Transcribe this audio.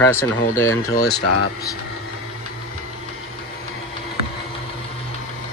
Press and hold it until it stops.